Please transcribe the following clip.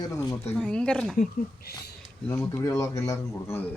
ഭയങ്കര. ഇത് നമുക്ക് ഇവിടെയുള്ളവർക്ക് എല്ലാവർക്കും കൊടുക്കണത്.